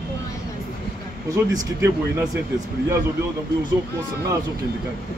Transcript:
Ozodiscuter boye na Saint Esprit, ye azobi ozokosa, nga azokende kaka.